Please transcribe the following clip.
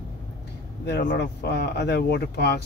There are a lot of other water parks.